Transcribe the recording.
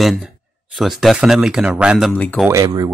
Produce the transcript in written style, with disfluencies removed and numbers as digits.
So it's definitely going to randomly go everywhere.